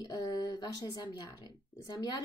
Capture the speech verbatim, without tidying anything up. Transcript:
Wasze zamiary. Zamiary.